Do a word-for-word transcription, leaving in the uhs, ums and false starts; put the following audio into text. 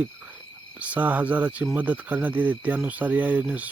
सहा हजाराची मदत करण्यात येते. त्यानुसार या योजनेस.